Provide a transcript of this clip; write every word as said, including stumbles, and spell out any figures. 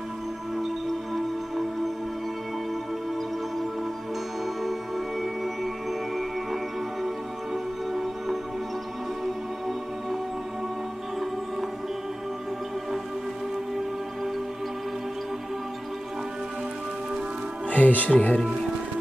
हे Shri Hari.